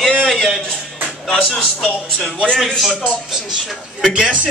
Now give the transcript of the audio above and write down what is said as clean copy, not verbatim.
Yeah, just that's just stops and watch my foot. Stops and shit. But guess.